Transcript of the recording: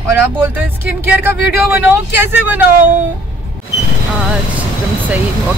और आप बोलते हो स्किन केयर का वीडियो बनाओ, कैसे बनाऊं? आज एकदम सही।